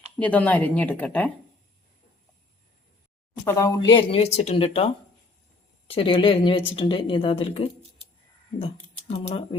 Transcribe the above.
ഇനി ഇതൊന്ന് അരിഞ്ഞെടുക്കട്ടെ. അപ്പോൾ അതാ ഉള്ളി അരിഞ്ഞു വെച്ചിട്ടുണ്ട് കേട്ടോ. ചെറിയ ഉള്ളി അരിഞ്ഞു വെച്ചിട്ടുണ്ട്. ഇനി ഇതാ അതിലേക്ക് ഇതാ നമ്മൾ.